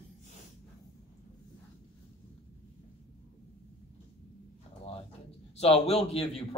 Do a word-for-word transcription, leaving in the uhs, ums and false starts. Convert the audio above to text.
I like it. So I will give you.